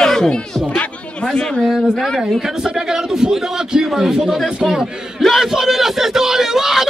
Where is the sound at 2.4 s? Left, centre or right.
Centre.